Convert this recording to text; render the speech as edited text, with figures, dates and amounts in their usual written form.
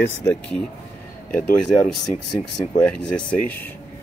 Esse daqui é 20555R16.